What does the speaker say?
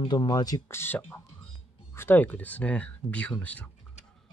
マジック社。二役ですね。ビフの下。